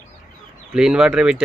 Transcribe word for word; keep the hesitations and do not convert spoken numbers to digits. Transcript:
Plain water పెట్టా.